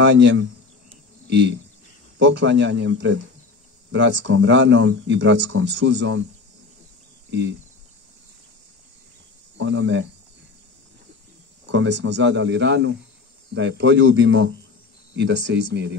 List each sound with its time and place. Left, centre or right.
0.0 s speech: right
2.1 s speech: right
7.2 s speech: right
9.6 s speech: right
11.6 s speech: right